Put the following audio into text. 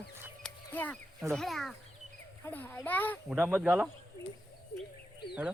હેડો. મોઢા મત ગાલો. હેડો.